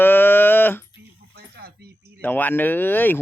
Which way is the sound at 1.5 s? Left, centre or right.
Right.